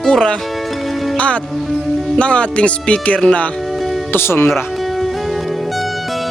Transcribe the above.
Sakura at ng ating speaker na Tosunra.